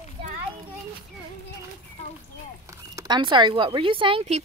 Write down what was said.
I'm sorry, what were you saying? People